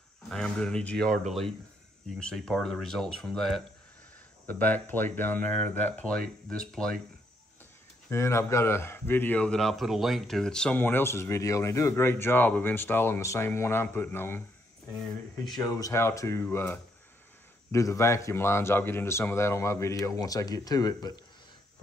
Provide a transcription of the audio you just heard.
I am doing an EGR delete. You can see part of the results from that. The back plate down there, that plate, this plate. And I've got a video that I'll put a link to. It's someone else's video, and they do a great job of installing the same one I'm putting on. And he shows how to do the vacuum lines. I'll get into some of that on my video once I get to it. But